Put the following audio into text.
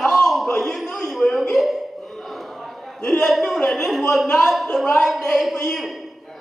Home because you knew you were going to get it. You just knew that this was not the right day for you.